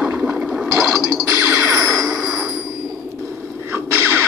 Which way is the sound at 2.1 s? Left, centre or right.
Centre.